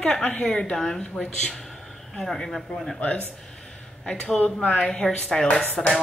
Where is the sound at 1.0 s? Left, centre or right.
Left.